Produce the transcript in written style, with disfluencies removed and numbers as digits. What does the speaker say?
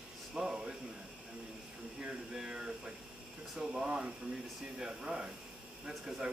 Slow, isn't it? I mean, from here to there, it's like, it took so long for me to see that rug. That's because I